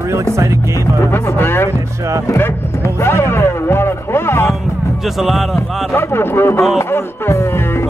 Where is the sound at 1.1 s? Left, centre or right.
Left.